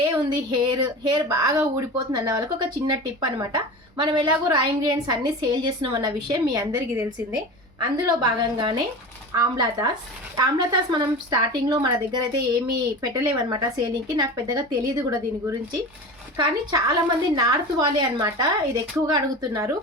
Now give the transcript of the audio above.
ఉంది హెయిర్ బాగా ఊడిపోతుంది అన్న వాళ్ళకి ఒక చిన్న టిప్ అనమాట. మనం ఎలాగో రా ఇంగ్రీడియంట్స్ అన్నీ సేల్ చేస్తున్నాం అన్న విషయం మీ అందరికీ తెలిసిందే. అందులో భాగంగానే ఆమ్లాతాస్ మనం స్టార్టింగ్లో మన దగ్గర అయితే ఏమీ పెట్టలేమన్నమాట సేలింగ్కి. నాకు పెద్దగా తెలియదు కూడా దీని గురించి. కానీ చాలామంది నార్త్ వాళ్ళే అనమాట ఇది ఎక్కువగా అడుగుతున్నారు.